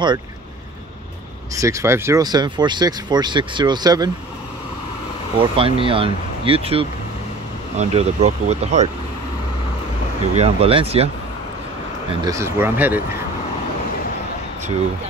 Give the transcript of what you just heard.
Heart, 650-746-4607, or find me on YouTube under The Broker with the Heart. Here we are in Valencia, and this is where I'm headed to.